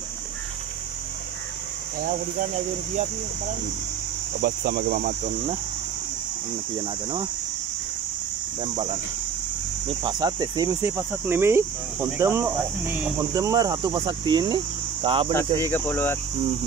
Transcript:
කෑව පොඩි කරන්න ඇවිදගෙන ගියා අපි බලන්න. ඔබත් සමග මමත් ඔන්න පිය නගනවා. දැන් බලන්න. මේ පසත් එසේ මෙසේ පසක් නෙමෙයි, හොඳම රතු පසක් තියෙන්නේ. කාබනික ශාස්ත්‍රීය පොළොවක්.